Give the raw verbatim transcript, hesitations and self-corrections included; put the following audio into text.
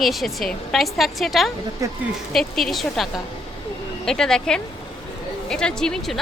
এসেছে। প্রাইস থাকছে এটা এটা তেত্রিশশো। তেত্রিশশো টাকা। এটা দেখেন, এটা জিমিচু না?